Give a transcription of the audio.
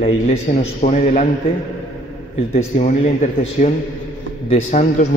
La Iglesia nos pone delante el testimonio y la intercesión de santos.